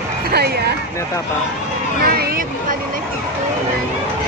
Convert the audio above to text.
Saya. Naik apa? Naik, bukan dinaik gitu.